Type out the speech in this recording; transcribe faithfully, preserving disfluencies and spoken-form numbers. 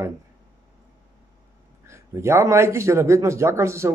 Nou ja, maatjies, julle weet mos jakkals is 'n.